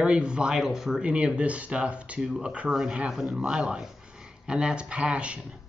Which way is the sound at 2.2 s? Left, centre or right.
Centre.